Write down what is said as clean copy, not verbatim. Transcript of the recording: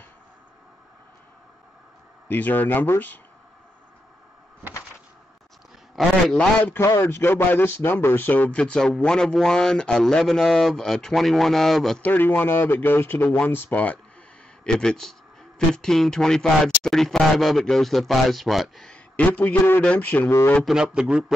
These are our numbers. All right, live cards go by this number. So if it's a 1 of 1, 11 of, a 21 of, a 31 of, it goes to the 1 spot. If it's 15, 25, 35 of, it goes to the 5 spot. If we get a redemption, we'll open up the group.